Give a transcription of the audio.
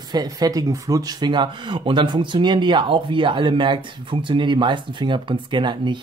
Fettigen Flutschfinger und dann funktionieren die ja auch, wie ihr alle merkt, funktionieren die meisten Fingerprint-Scanner nicht.